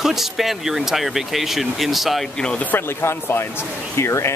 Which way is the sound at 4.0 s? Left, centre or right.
Left.